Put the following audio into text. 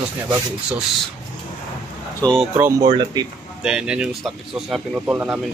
Exhaust niya, bagong exhaust. So, chrome borla tip. Then, yan yung stock exhaust na pinutol na namin.